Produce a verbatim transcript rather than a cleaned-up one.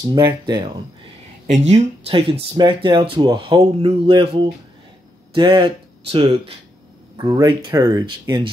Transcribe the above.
SmackDown. And you taking SmackDown to a whole new level, that took great courage. And